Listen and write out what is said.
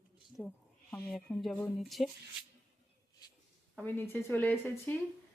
তো আমি এখন যাব নিচে। আমি নিচে চলে এসেছি।